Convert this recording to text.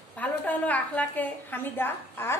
ভালোটা হলো আখলাকে হামিদা আর।